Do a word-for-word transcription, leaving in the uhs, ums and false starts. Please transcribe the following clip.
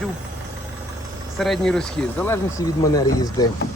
Середній розхід, в залежності від манери їзди.